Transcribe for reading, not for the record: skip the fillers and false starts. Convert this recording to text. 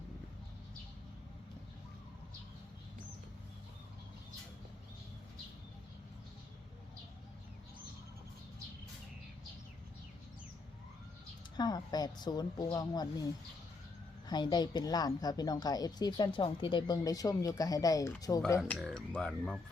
580 ปู่ว่างวดนี้ให้ได้เป็นล้านค่ะพี่น้องค่ะ เอฟซีแฟนช่องที่ได้เบิ่งได้ชมอยู่ก็ให้ได้โชคได้ บ้านมา